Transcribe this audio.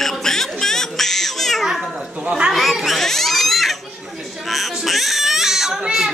תורה.